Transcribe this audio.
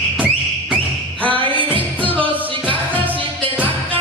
はい、三つ星かざして。